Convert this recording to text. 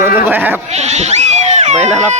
बैलाला.